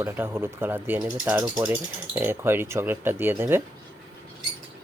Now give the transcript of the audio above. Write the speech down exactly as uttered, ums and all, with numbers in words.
গোটাটা হলুদ কালার দিয়ে নেবে, তার উপরে খয়েরি চকলেটটা দিয়ে দেবে।